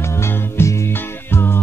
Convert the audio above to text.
(no speech)